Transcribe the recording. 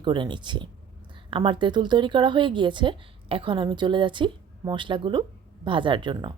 করে নিচ্ছি। আমার তেঁতুল তৈরি করা হয়ে গিয়েছে। এখন আমি চলে যাচ্ছি মশলাগুলো ভাজার জন্য।